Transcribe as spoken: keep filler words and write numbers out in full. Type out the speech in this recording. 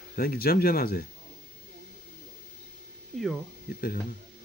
Sen gideceğim cenazeye. Yok. Gitme canım.